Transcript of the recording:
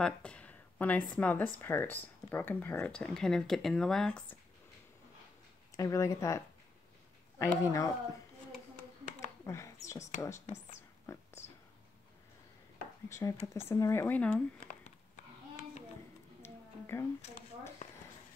But when I smell this part, the broken part, and kind of get in the wax, I really get that ivy note. Oh, it's just delicious. Let's make sure I put this in the right way now. There we go.